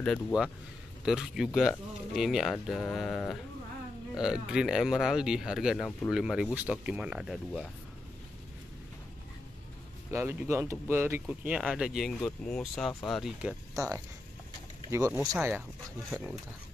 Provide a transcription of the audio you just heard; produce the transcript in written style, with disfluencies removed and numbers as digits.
Ada dua. Terus juga ini ada Green Emerald di harga 65.000, stok cuman ada dua. Lalu juga untuk berikutnya ada jenggot Musa variegata. Jenggot Musa ya, jenggot Musa.